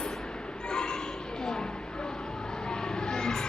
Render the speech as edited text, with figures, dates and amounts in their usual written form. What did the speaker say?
Hands.